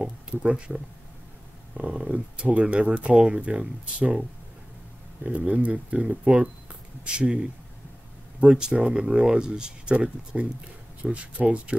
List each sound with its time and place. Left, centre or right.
0.0 s speech: centre
1.8 s speech: right
5.2 s speech: right